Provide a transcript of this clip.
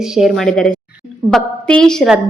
Share ಮಾಡಿದ್ದಾರೆ. ಭಕ್ತಿ ಶ್ರದ್ಧೆ.